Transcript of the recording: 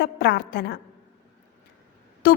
പ്രാർത്ഥന.